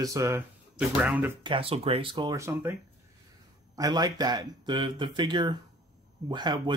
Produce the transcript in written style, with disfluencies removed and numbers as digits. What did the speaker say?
Is the ground of Castle Greyskull or something. I like that. The figure was